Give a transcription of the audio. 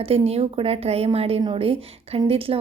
ಮತ್ತು ನೀವು ಕೂಡ ಟ್ರೈ ಮಾಡಿ ನೋಡಿ, ಖಂಡಿತಲೂ.